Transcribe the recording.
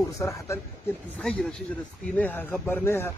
صراحة كانت صغيرة شجرة، سقيناها غبرناها.